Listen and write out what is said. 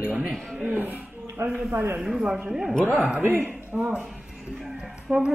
गर्ने। अहिले नेपालीहरूले पनि गर्छ क्या। हो र अबे। अँ।